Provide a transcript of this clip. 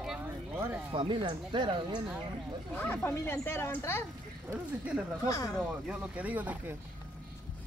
Familia entera viene. Ah, familia entera va a entrar. Eso sí tiene razón, pero yo lo que digo es de que.